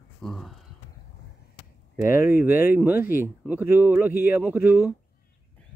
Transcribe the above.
Very, very mercy. မူခိၣ်ထူ look here, မူခိၣ်ထူ.